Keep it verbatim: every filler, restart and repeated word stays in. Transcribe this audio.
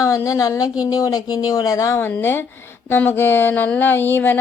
வந்து நல்லா கிண்டி விட கிண்டி விட தான் வந்து நமக்கு நல்லா ஈவனாக.